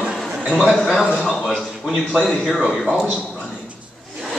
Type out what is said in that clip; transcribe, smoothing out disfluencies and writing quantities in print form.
And what I found out was, when you play the hero, you're always running.